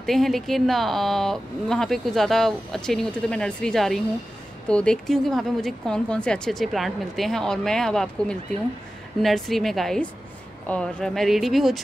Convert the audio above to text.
हैं, लेकिन वहाँ पे कुछ ज़्यादा अच्छे नहीं होते, तो मैं नर्सरी जा रही हूँ। तो देखती हूँ कि वहाँ पे मुझे कौन कौन से अच्छे अच्छे प्लांट मिलते हैं। और मैं अब आपको मिलती हूँ नर्सरी में गाइस। और मैं रेडी भी हो चुकी।